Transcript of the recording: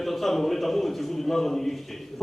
Те саме, вони там вулиці будуть названі в їх честь.